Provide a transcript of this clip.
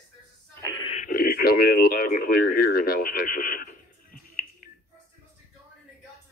You're coming in loud and clear here in Dallas, Texas.